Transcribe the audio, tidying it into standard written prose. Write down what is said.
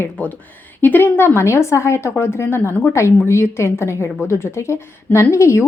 ಹೇಳ್ಬೋದು. ಇದರಿಂದ ಮನೆಯವ್ರ ಸಹಾಯ ತಗೊಳ್ಳೋದ್ರಿಂದ ನನಗೂ ಟೈಮ್ ಉಳಿಯುತ್ತೆ ಅಂತಲೇ ಹೇಳ್ಬೋದು. ಜೊತೆಗೆ ನನಗೆ.